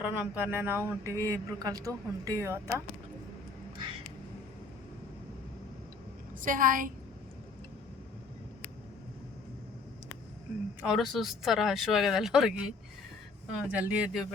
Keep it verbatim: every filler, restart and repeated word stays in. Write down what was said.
ನಮ್ಮ ಕರ್ನೆ ನಾವು ಹೊಂಟೀವಿ, ಇಬ್ರು ಕಲ್ತು ಹೊಂಟೀವಿ ಇವತ್ತ. Say hi. ಅವರು ಸುಸ್ತಾರ, ಹಶು ಆಗ್ಯದಲ್ಲ ಅವ್ರಿಗೆ. ಜಲ್ದಿ ಎದ್ದೀವಿ.